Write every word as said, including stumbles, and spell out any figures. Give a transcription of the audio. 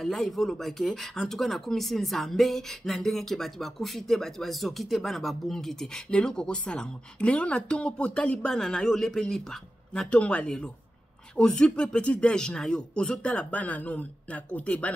Live olobake en tout cas nakumisi Nzambe na ndenge ke bato bakufi te, bato bazoki te, bana babungi te. Lelo kokosala yango lelo na ntongo mpo otali bana na yo, olepe lipa na ntongo ya lelo, ozwi mpe petit déj na yo, ozotala bana no na kote bana.